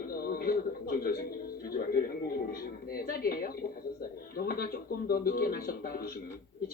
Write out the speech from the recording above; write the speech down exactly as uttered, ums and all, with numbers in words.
엄청 잘생겼어요. 이제 완전히 한국으로 오신 네. 몇 살이에요? 지금 다섯 살이에요. 너보다 조금 더 늦게 나셨다. 그러시네.